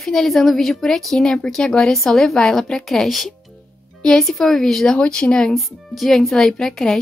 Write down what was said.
Finalizando o vídeo por aqui, né? Porque agora é só levar ela pra creche. E esse foi o vídeo da rotina antes ela ir pra creche.